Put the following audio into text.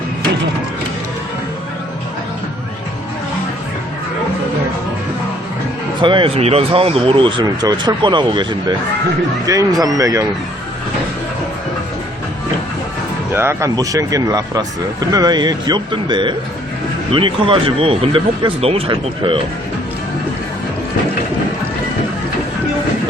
사장님 지금 이런 상황도 모르고 지금 저 철권하고 계신데. 게임 삼매경. 약간 못생긴 라프라스. 근데 나 이게 귀엽던데. 눈이 커가지고. 근데 뽑기에서 너무 잘 뽑혀요.